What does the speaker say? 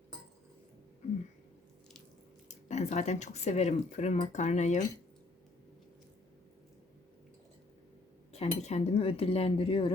Ben zaten çok severim fırın makarnayı. Kendi kendimi ödüllendiriyorum.